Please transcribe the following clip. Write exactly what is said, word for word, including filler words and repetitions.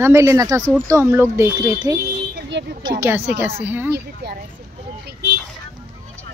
हमें लेना था सूट, तो हम लोग देख रहे थे कि कैसे कैसे हैं। ये भी प्यारा है।